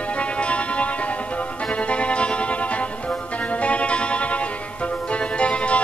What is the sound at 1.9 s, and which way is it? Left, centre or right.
Music, left.